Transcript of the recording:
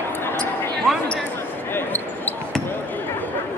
One.